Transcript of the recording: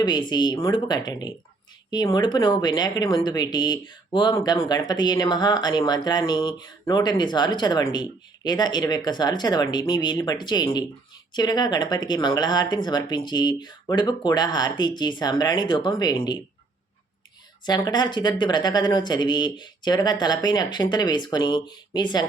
వేసి ముడుపు కట్టండి. ఈ ముడుపును వినాయకుడి ముందు పెట్టి ఓం గం గణపతియే నమః అనే మంత్రాన్ని 108 సార్లు చదవండి లేదా 21 సార్లు చదవండి. మీ వీలుని బట్టి చేయండి. చివరిగా గణపతికి మంగళహారతిని సమర్పించి ముడుపుకు కూడా హారతి ఇచ్చి సాంబ్రాణి ధూపం వేయండి. సంకటహర చతుర్థి వ్రత కథను చదివి చివరిగా తలపైన అక్షింతలు వేసుకొని మీ.